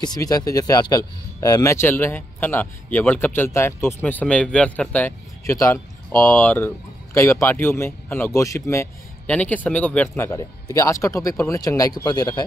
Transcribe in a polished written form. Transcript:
किसी भी तरह से, जैसे आजकल मैच चल रहे हैं, है ना, या वर्ल्ड कप चलता है, तो उसमें समय व्यर्थ करता है शैतान, और कई बार पार्टियों में, है ना, गॉसिप में, यानी कि समय को व्यर्थ ना करें। देखिए आज का टॉपिक प्रभु ने चंगाई के ऊपर दे रखा है।